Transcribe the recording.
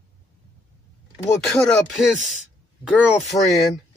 would cut up his girlfriend.